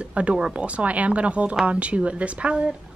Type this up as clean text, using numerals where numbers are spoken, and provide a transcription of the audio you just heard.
Adorable. So I am going to hold on to this palette.